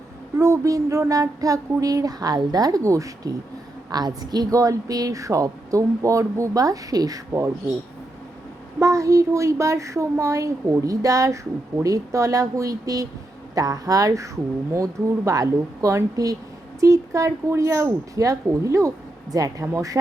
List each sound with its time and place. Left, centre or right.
0.3 s a woman's voice: right
3.9 s a woman's voice: right
8.8 s a woman's voice: right